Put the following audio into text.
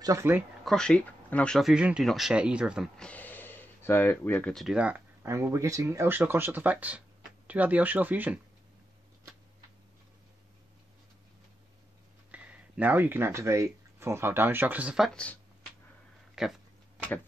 Luckily, Cross Sheep and El Shaddoll Fusion do not share either of them. So we are good to do that. And we'll be getting El Shaddoll Construct effect to add the El Shaddoll Fusion. Now you can activate Form Power Damage Juggler's effect. Kev.